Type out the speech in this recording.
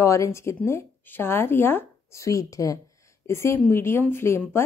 Orange कितने शार या स्वीट है। इसे मीडियम फ्लेम पर।